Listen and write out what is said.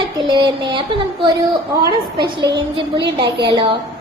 ഓണമൊക്കെയല്ലേ വരുന്നേ, അപ്പൊ നമുക്കൊരു ഓണം സ്പെഷ്യൽ ഇഞ്ചിപ്പുളി ഉണ്ടാക്കിയാലോ?